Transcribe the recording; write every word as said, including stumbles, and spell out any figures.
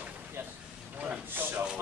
Yes. So.